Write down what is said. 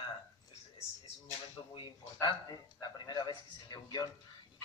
Es un momento muy importante, la primera vez que se lee un guión.